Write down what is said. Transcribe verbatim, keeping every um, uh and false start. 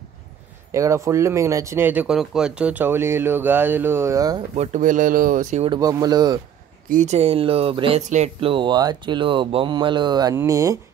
ఇక్కడ ఫుల్ మీకు నచ్చినవి అయితే కొనుక్కోవచ్చు. చౌలీలు, గాజులు, బొట్టు బిళ్ళలు, శివుడి బొమ్మలు, కీ చైన్లు, బ్రేస్లెట్లు, వాచ్లు, బొమ్మలు అన్నీ.